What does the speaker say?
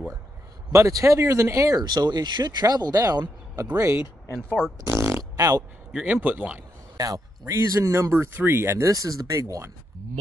But it's heavier than air, so it should travel down a grade and fart out your input line. Now, reason number three, and this is the big one.